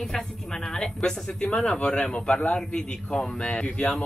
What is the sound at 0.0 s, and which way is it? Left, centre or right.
A man's voice, centre.